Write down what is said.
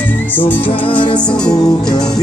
Soltar essa louca.